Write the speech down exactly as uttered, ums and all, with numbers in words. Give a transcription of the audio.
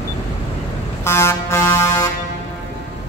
(no speech)